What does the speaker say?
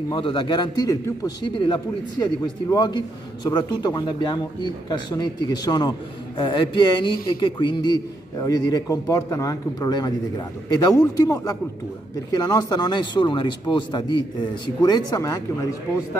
In modo da garantire il più possibile la pulizia di questi luoghi, soprattutto quando abbiamo i cassonetti che sono pieni e che quindi voglio dire, comportano anche un problema di degrado. E da ultimo la cultura, perché la nostra non è solo una risposta di sicurezza, ma è anche una risposta.